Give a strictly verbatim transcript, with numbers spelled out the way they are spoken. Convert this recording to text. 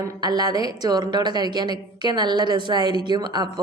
അല്ലാതെ ചോറിന്റെ കൂടെ കഴിക്കാനൊക്കെ നല്ല രസമായിരിക്കും. അപ്പോൾ.